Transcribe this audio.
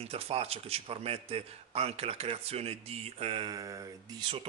Interfaccia che ci permette anche la creazione di sotto.